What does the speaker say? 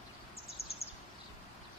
(no speech)